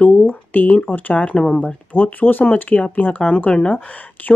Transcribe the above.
2, 3 और 4 नवंबर। बहुत सोच समझ के आप यहाँ काम करना, क्यों?